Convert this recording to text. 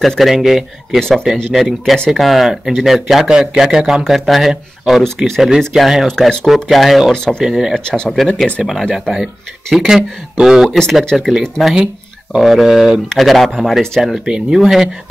करेंगे कि software engineering कैसे का इंजीनियर क्या क्या क्या काम करता है और उसकी सैलरीज क्या है, उसका स्कोप क्या है और सॉफ्टवेयर इंजीनियर अच्छा सॉफ्टवेयर कैसे बना जाता है। ठीक है, तो इस लेक्चर के लिए इतना ही। और अगर आप हमारे इस चैनल पे न्यू हैं।